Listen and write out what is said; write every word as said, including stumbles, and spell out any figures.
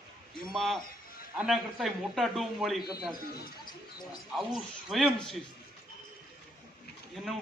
એમાં આના કરતાંય મોટા ડોમવાળી કથા કરી. આવું સ્વયં શિસ્ત એનું.